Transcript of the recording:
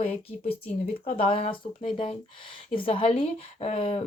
Який постійно відкладає наступний день. І взагалі.